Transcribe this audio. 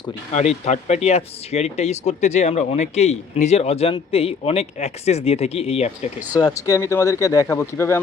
করি। আর এই third party apps শেয়ারিটটা use করতে যেয়ে আমরা অনেকেই নিজের অজান্তেই অনেক অ্যাক্সেস দিয়ে থাকি এই অ্যাপটাকে। সো আজকে আমি তোমাদেরকে দেখাবো কীভাবে।